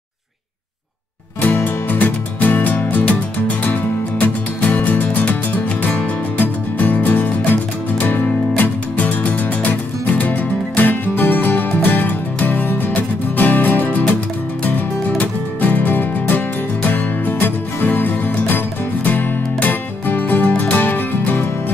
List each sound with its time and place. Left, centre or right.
1.4 s music: left
15.1 s music: left